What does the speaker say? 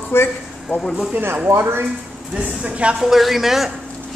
Quick, while we're looking at watering, this is a capillary mat.